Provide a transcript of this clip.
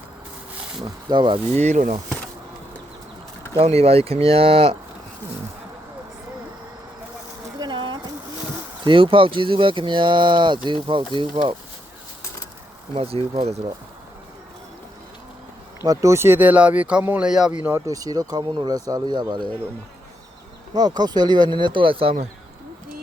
ရောက်ပါပြီလို့နော်။ ရောက်နေပါပြီခင်ဗျာ။ ကျေးဇူးပဲနော်။ ဈေးဦးဖောက် ကျေးဇူးပဲခင်ဗျာ။ ဈေးဦးဖောက် ဈေးဦးဖောက်။ ဟိုမှာ ဈေးဦးဖောက်တယ်ဆိုတော့ မတိုရှည်တယ်လာပြီ။ ခေါက်မုန့်လည်းရပြီနော်။ တိုရှည်တို့ ခေါက်မုန့်တို့လည်း စားလို့ရပါတယ်လို့။ ငါ့ခေါက်ဆွဲလေးပဲ နည်းနည်းတော့လိုက်စားမယ်။